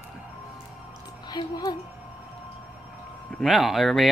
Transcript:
I won. Well, everybody